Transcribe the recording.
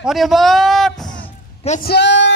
On your marks, get set.